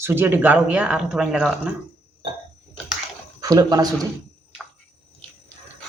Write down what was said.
ᱥᱩᱡᱤ ᱟᱹᱰᱤ ᱜᱟᱲᱚ ᱜᱮᱭᱟ, ᱟᱨᱦᱚᱸ ᱛᱷᱚᱲᱟᱧ ᱞᱟᱜᱟᱣᱟᱜ ᱠᱟᱱᱟ᱾ ᱯᱷᱩᱞᱟᱹᱜ ᱠᱟᱱᱟ ᱥᱩᱡᱤ᱾